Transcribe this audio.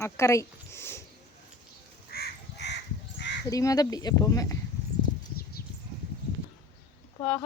அக்கறை. தெரியுமா? அப்படி எப்போவுமே.